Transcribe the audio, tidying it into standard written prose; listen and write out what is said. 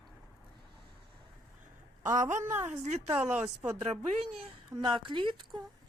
А вона злітала ось по драбині на клітку.